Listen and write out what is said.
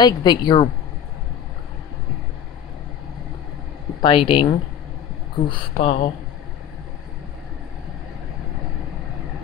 Leg that you're biting, goofball.